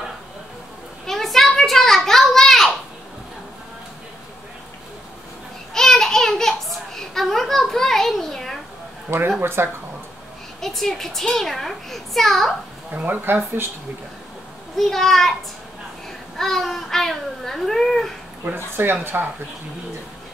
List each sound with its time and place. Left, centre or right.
1.0 s a sound: centre
5.7 s a sound: centre
9.4 s speech: right
10.6 s a child's voice: centre
12.9 s speech: right
14.8 s a child's voice: centre
16.3 s a child's voice: centre
18.4 s speech: right